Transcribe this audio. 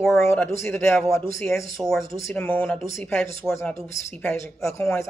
World, I do see the Devil, I do see Ace of Swords, I do see the Moon, I do see Page of Swords, and I do see Page of Coins.